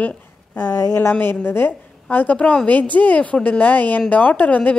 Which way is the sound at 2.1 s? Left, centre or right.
Left.